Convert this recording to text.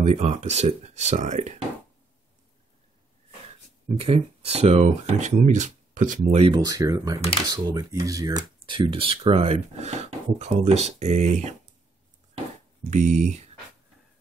The opposite side. Okay, so actually let me just put some labels here that might make this a little bit easier to describe. We'll call this A, B,